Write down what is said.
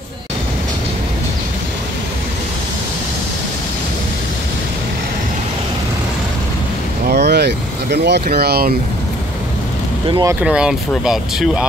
All right, I've been walking around for about 2 hours.